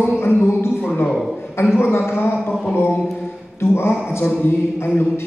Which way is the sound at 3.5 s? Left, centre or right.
Left.